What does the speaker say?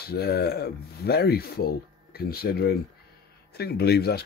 Very full, considering, I believe that's